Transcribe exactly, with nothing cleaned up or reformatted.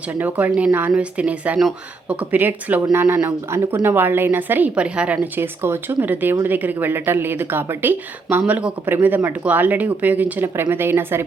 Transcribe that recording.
ఒకవేళ నేను non veg తినేసాను, ఒక పీరియడ్స్లో ఉన్నాను అని అనుకున్న వాళ్ళైనా సరే ఈ పరిహారాన్ని చేసుకోవచ్చు. మీరు దేవుడి దగ్గరికి వెళ్ళటం లేదు కాబట్టి మామూలుగా ఒక ప్రమిద మటుకు ఆల్రెడీ ఉపయోగించిన ప్రమిద అయినా సరే.